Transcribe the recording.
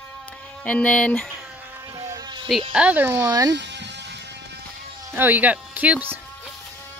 And then the other one, oh, you got cubes?